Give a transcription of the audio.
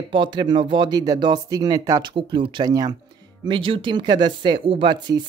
Potrebno vodi da dostigne tačku ključanja. Međutim, kada se ubaci